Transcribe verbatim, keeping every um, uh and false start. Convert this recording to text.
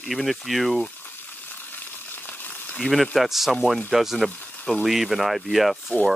Even if you, even if that someone doesn't believe in I V F or